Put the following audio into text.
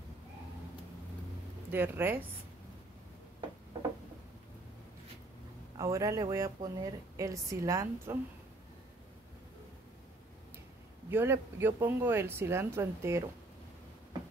De res. Ahora le voy a poner el cilantro. Yo pongo el cilantro entero.